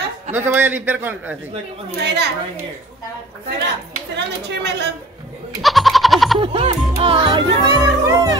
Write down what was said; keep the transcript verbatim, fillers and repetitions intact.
No se vaya a limpiar con así. Zaira. Sit up. Sit on the chair, my love. Oh, you.